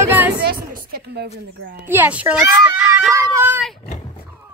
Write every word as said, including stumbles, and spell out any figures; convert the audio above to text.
Guys. This and just tip him over in the grass. Yeah, sure. Let's. Bye bye.